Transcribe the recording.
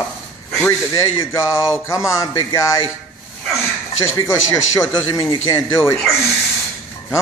Breathe. There you go. Come on, big guy. Just because you're short doesn't mean you can't do it.